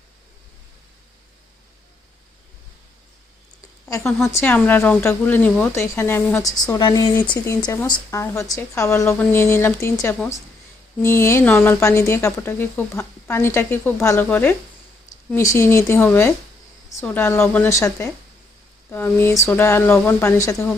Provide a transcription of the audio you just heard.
এখন হচ্ছে আমরা রংটা গুলে নিব। তো এখানে আমি হচ্ছে সোডা নিয়ে নিচ্ছি 3 চামচ, আর হচ্ছে খাবার লবণ নিয়ে নিলাম 3 চামচ। নিয়ে নর্মাল পানি দিয়ে কাপড়টাকে পানিটাকে খুব ভালো করে মিশিয়ে নিতে হবে সোডা আর লবণের সাথে। তো আমি সোডা আর লবণ পানির সাথে খুব